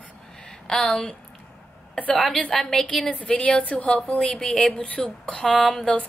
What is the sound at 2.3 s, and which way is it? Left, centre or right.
A woman's voice, centre.